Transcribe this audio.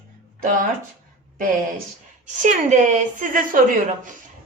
4, 5. Şimdi size soruyorum.